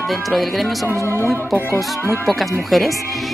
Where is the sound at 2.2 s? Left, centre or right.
Centre.